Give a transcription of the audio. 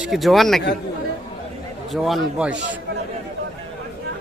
কি জোয়ান নাকি? জোয়ান বয়স।